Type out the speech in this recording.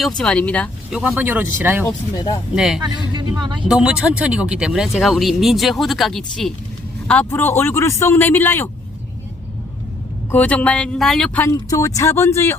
없지 말입니다. 요거 한번 열어주시라요. 없습니다. 네. 아니 의견이 많아. 너무 천천히 걷기 때문에 제가 우리 민주의 호두까기씨 앞으로 얼굴을 쏙 내밀라요. 그 정말 날렵한 저 자본주의.